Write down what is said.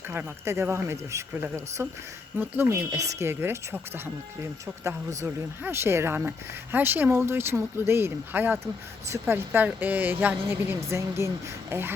Çıkarmakta devam ediyor, şükürler olsun. Mutlu muyum eskiye göre? Çok daha mutluyum, çok daha huzurluyum. Her şeye rağmen. Her şeyim olduğu için mutlu değilim. Hayatım süper hiper, yani ne bileyim zengin,